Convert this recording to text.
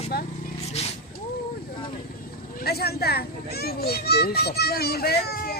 Shanta.